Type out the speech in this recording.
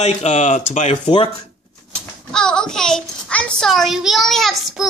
Like to buy a fork? Oh, okay. I'm sorry. We only have spoons.